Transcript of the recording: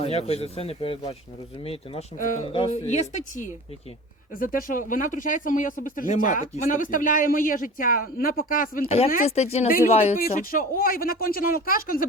Ніякої за це не передбачено, розумієте? В нашому законодавстві. Є статті Які? за те, що вона втручається в моє особисте життя, Нема таких вона статей. виставляє моє життя на показ в інтернет, А як ці статті де люди називаються? пишуть, що ой, вона кончена алкашка.